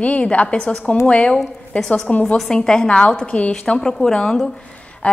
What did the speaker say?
Vida a pessoas como eu, pessoas como você, internauta, que estão procurando.